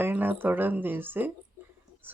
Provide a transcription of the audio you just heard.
పైన తొడని తీసి.